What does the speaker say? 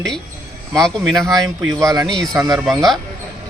మాకు మినహాయింపు ఇవ్వాలని ఈ సందర్భంగా.